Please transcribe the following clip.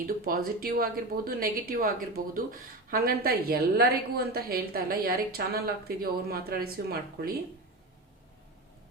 ಇದು ಪಾಸಿಟಿವ್ ಆಗಿರಬಹುದು, ನೆಗೆಟಿವ್ ಆಗಿರಬಹುದು. ಹಾಗಂತ ಎಲ್ಲರಿಗೂ ಅಂತ ಹೇಳ್ತಾ ಇಲ್ಲ. ಯಾರಿಗೆ ಚಾನಲ್ ಆಗ್ತಿದೆಯೋ ಅವ್ರು ಮಾತ್ರ ರಿಸೀವ್ ಮಾಡ್ಕೊಳ್ಳಿ.